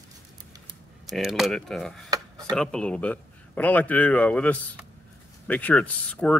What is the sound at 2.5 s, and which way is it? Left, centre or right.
Speech, centre.